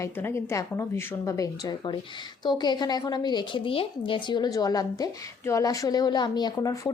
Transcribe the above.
না, কিন্তু এখনও ভীষণভাবে এনজয় করে। তো ওকে এখানে এখন আমি রেখে দিয়ে গেছি হলো জল আনতে। জল আসলে হলো আমি এখন আর।